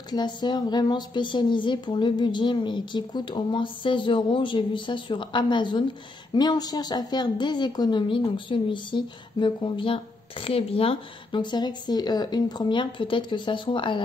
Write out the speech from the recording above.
Classeur vraiment spécialisé pour le budget mais qui coûte au moins 16 €. J'ai vu ça sur Amazon. Mais on cherche à faire des économies, donc celui-ci me convient très bien. Donc c'est vrai que c'est une première, peut-être que ça se trouve à